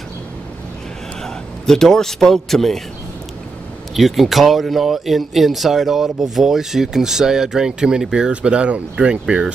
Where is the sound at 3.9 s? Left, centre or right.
Centre.